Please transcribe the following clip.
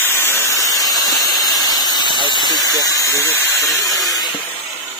Ay,